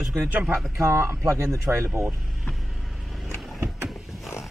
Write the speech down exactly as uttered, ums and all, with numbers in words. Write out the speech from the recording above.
We're going to jump out of the car and plug in the trailer board.